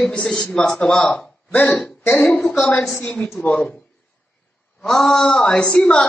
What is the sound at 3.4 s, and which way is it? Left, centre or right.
Speech, left.